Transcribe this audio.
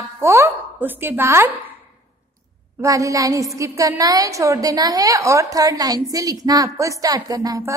आपको उसके बाद वाली लाइन स्किप करना है, छोड़ देना है और थर्ड लाइन से लिखना आपको स्टार्ट करना है।